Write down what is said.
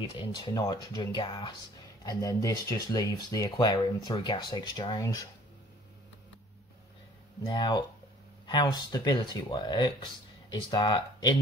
Into nitrogen gas, and then this just leaves the aquarium through gas exchange. Now, how stability works is that in